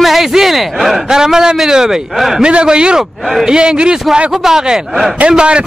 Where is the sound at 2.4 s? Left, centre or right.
Right.